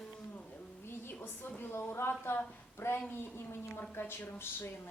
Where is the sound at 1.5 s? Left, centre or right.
Left.